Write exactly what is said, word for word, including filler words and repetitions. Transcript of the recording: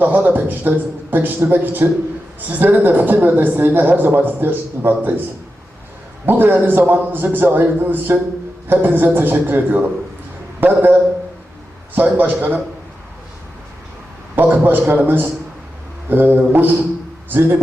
Daha da pekiştirmek için sizlerin de fikir ve desteğine her zaman ihtiyaç duymaktayız. Bu değerli zamanınızı bize ayırdığınız için hepinize teşekkür ediyorum. Ben de Sayın Başkanım, Vakıf Başkanımız, e, Muş Zihni